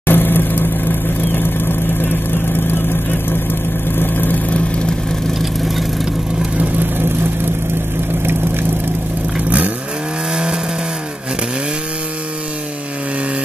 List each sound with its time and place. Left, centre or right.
0.0 s vehicle: left
3.9 s vehicle: left
10.3 s vehicle: centre